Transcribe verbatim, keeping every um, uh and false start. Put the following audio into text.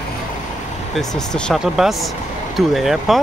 This is the shuttle bus to the airport.